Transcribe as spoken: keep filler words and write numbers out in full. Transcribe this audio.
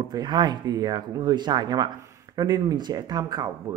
phẩy hai thì cũng hơi xa anh em ạ. Cho nên mình sẽ tham khảo với.